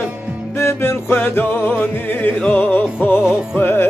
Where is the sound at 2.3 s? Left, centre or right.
Left.